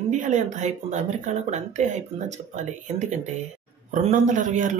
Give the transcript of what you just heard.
ఇండియాలో ఎంత హైప్ ఉందో అమెరికాలో కూడా అంతే హైప్ ఉందని చెప్పాలి. ఎందుకంటే 226.